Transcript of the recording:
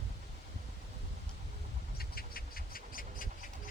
(no speech)